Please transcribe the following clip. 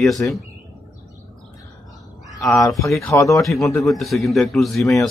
আছে। আর ফাঁকি খাওয়া দাওয়া ঠিক মতো করতেছে, কিন্তু একটু জিমে।